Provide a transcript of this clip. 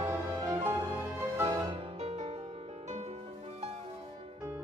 (no speech)